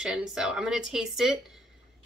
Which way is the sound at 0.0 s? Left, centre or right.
Centre.